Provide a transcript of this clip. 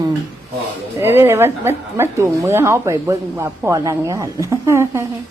พ่อหลวง เอ้ยเลยมาจูงมือเฮาไปเบิ่งว่าพ่อนั่งอยู่หั่น